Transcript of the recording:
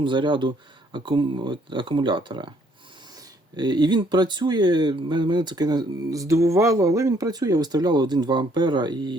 Заряду акумулятора. І він працює, мене це здивувало, але він працює, я виставляв 1-2 ампера і.